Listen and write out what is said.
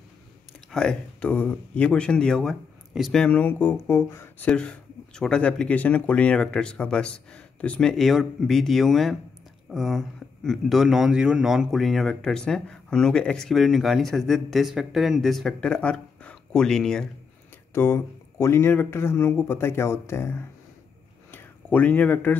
हाय, तो ये क्वेश्चन दिया हुआ है, इसमें हम लोगों को सिर्फ छोटा सा एप्लीकेशन है कोलिनियर वेक्टर्स का बस। तो इसमें ए और बी दिए हुए हैं, दो non zero non collinear vectors हैं। हम लोगों के एक्स की वैल्यू निकालनी such that this vector and this vector are collinear। तो कोलिनियर वेक्टर हम लोगों को पता है क्या होते हैं। Collinear vectors।